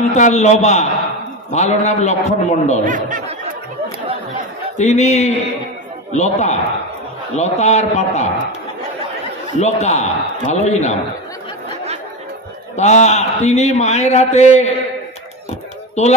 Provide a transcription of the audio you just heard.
তার লবা, ভালো নাম লক্ষণ মণ্ডল। তিনি লতা, লতার পাতা, লকা, ভালোই নাম। তা তিনি মায়ের হাতে তোলা।